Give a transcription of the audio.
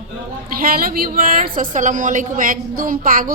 Hello viewers, আসসালামু আলাইকুম। একদম পাগল।